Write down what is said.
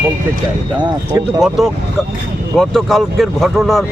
বলতে চাই না, কিন্তু গতকালকের ঘটনার।